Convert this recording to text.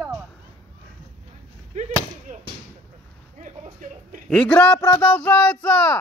Игра продолжается!